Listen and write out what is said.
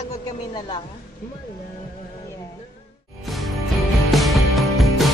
Kami na lang. Yeah.